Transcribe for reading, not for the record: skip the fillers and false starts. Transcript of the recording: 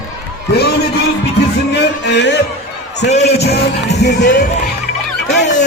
Devam ediyoruz, bitirsinler. Evet. Seval Hocam bitirdi. Evet.